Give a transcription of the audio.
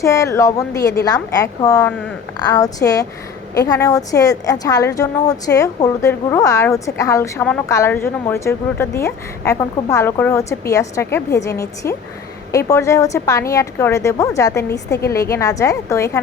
লবণ দিয়ে দিলাম। এখন হচ্ছে এখানে হচ্ছে ঝালের জন্য হচ্ছে হলুদের গুঁড়ো আর হচ্ছে সামান্য কালারের জন্য মরিচের গুঁড়োটা দিয়ে এখন খুব ভালো করে হচ্ছে পেঁয়াজটাকে ভেজে নিচ্ছি। এই পর্যায়ে হচ্ছে পানি অ্যাড করে দেব যাতে নিচ থেকে লেগে না যায়। তো এখানে।